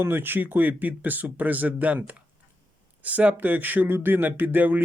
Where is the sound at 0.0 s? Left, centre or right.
Right.